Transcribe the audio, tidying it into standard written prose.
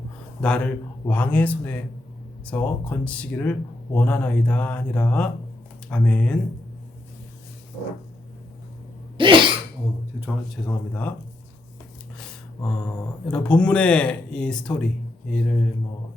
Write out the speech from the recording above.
나를 왕의 손에서 건지시기를 원하나이다 하니라. 아멘. 죄송합니다. 여러분, 본문의 이 스토리를 뭐.